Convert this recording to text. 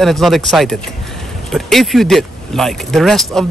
And it's not excited. But if you did like the rest of